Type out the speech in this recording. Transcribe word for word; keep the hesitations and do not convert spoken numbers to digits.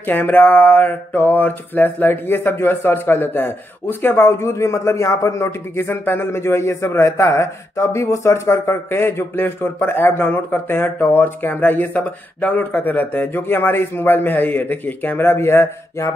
Camera, torch, flash light ये सब जो है सर्च कर लेते हैं। उसके बावजूद भी मतलब यहाँ पर नोटिफिकेशन पैनल में जो है ये सब रहता है, तब भी वो सर्च कर करके जो प्ले स्टोर पर ऐप डाउनलोड करते हैं, टॉर्च, कैमरा ये सब डाउनलोड करते रहते हैं, जो कि हमारे इस मोबाइल में है ही है। देखिए कैमरा भी है यहाँ।